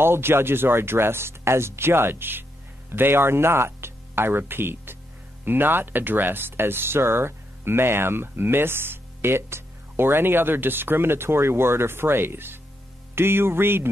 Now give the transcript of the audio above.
All judges are addressed as judge. They are not, I repeat, not addressed as sir, ma'am, miss, it, or any other discriminatory word or phrase. Do you read